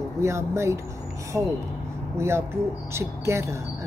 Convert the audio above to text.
We are made whole. We are brought together.